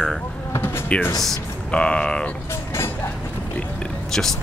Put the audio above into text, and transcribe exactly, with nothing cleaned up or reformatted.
Is uh, just.